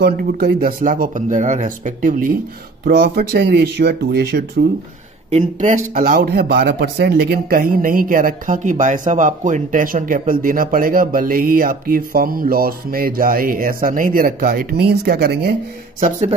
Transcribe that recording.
Contribute करी 10 लाख और 15 lakh respectively. Profit sharing ratio है 2:2। इंटरेस्ट अलाउड है 12%, लेकिन कहीं नहीं कह रखा कि भाई साहब आपको interest on capital देना पड़ेगा भले ही आपकी फर्म लॉस में जाए, ऐसा नहीं दे रखा। It means क्या करेंगे, सबसे पहले।